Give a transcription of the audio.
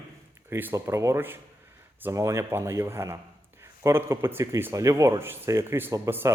Крісло праворуч, замовлення пана Євгена. Коротко по ці крісла. Ліворуч це є крісло.